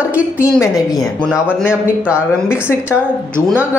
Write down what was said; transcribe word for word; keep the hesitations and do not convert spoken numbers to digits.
की तीन बहनें भी हैं। मुनावर ने अपनी प्रारंभिक शिक्षा जूनागढ़।